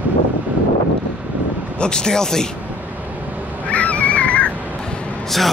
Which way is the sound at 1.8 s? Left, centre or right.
Centre.